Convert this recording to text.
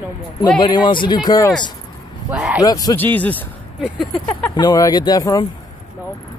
Nobody wants to do curls. Wait. Reps for Jesus. You know where I get that from? No.